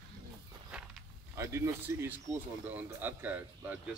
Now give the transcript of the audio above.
I did not see his course on the archives, but I just